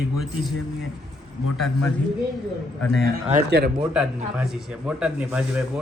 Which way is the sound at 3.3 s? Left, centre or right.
Right.